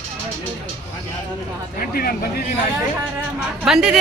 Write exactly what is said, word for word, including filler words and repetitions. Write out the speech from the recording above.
ಬಂದಿದ್ದೀರಾ?